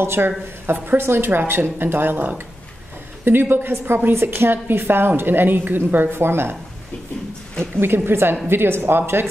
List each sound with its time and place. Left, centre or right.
0.0 s a woman's voice: right
7.7 s a woman's voice: right